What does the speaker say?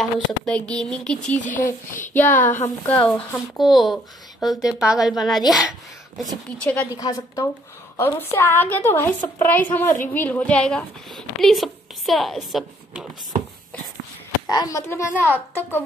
हो सकता है, गेमिंग की चीज़ है या हमको बोलते पागल बना दिया। ऐसे पीछे का दिखा सकता हूँ और उससे आगे तो भाई सरप्राइज हमारा रिवील हो जाएगा। प्लीज सब यार मतलब मैंने अब तक।